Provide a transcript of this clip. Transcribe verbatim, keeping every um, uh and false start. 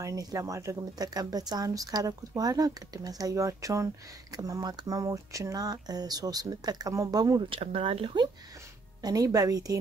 Marinate ለማድረግ የምጠቀምበት ሳህን ውስጥ ካደረኩት በኋላ ቅድም ያሳየኋቸውን ቅመማ ቅመሞችና ሶስ የምጠቀመው በሙሉ ጨምራለሁኝ። እኔ በቤቴ።